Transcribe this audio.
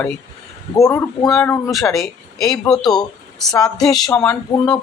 গরুড় পুরাণ অনুসারে এই ব্রত শ্রাদ্ধের সমান পুণ্য।